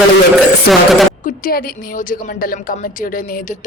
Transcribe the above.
ലേക്ക് സ്വാഗതം. കുറ്റ്യാടി നിയോജക മണ്ഡലം കമ്മിറ്റിയുടെ നേതൃത്വ.